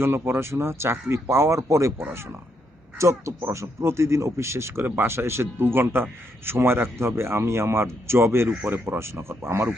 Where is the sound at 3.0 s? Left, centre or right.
Right.